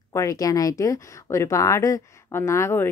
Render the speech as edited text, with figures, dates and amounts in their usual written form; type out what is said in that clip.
കുഴയ്ക്കാനായിട്ട്. ഒരുപാട് ഒന്നാകെ.